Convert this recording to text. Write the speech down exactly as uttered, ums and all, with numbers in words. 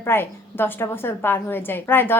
প্রায় দশটা বছর পার হয়ে যায়। প্রায়।